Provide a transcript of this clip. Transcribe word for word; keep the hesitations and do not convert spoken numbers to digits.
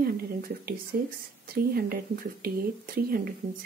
hundred fifty-six, three hundred fifty-eight, three hundred.